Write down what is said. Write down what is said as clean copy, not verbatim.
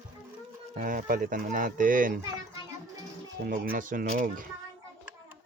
Palitan na natin. Sunog na sunog.